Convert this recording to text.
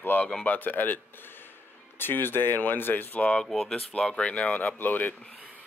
Vlog. I'm about to edit Tuesday and Wednesday's vlog. Well, this vlog right now, and upload it.